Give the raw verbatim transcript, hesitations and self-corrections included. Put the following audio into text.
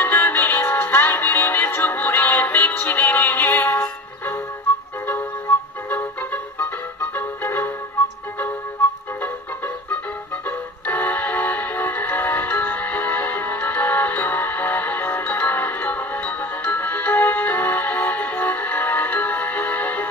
Dövmeyiz. Her birimiz Cumhuriyet bekçileriyiz.